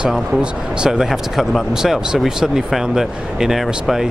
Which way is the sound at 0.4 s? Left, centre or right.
Centre.